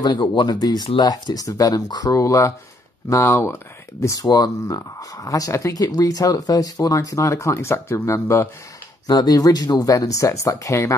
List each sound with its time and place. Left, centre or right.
0.0 s speech: left
3.3 s speech: left
4.0 s speech: left
9.0 s speech: left